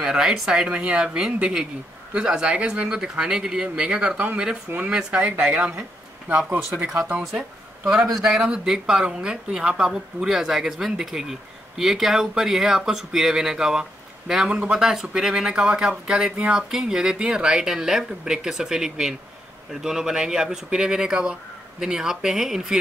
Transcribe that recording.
Right side में ही आप when दिखेगी। तो इस अजाइगस वेन को दिखाने के लिए मैं क्या करता हूँ, मेरे फ़ोन में इसका एक डायग्राम है, मैं आपको उससे दिखाता हूँ उसे। तो अगर आप इस डायग्राम से देख पा रहे होंगे तो यहाँ पर आपको पूरी अजाइगस वेन दिखेगी। तो ये क्या है ऊपर, ये है आपका superior vena cava. Then आप उनको पता है superior vena cava क्या क्या देती हैं आपकी, ये देती हैं right and left brachiocephalic vein, और दोनों बनाएंगे आपकी superior vena cava. Then यहाँ पे है इंफीरियर।